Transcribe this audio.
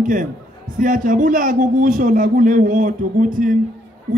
Siyajabula ukusho la kule ward ukuthi.